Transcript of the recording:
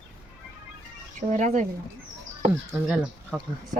সবাই রাজা গেলাম। আমি গেলাম, খাও তুমি।